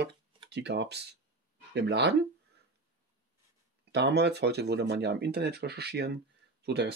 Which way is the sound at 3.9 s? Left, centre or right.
Right.